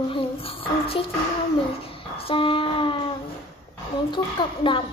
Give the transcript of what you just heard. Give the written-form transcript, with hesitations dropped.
Mình không chích nữa, mình ra uống thuốc cộng đồng.